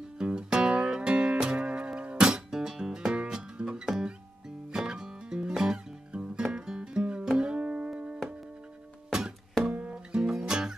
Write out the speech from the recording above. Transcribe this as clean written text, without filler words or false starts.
(no speech)